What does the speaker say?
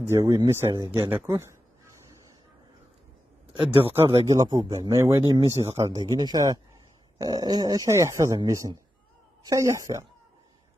D-yawi mmi-s ar dagi ar lakul. Ad d-iḍeqqer dagi la poubelle. Ma iwali mmi-s iḍeqqer dagi, acu ay yeḥfiḍ mmi-s-nni? Acu ay yeḥfiḍ?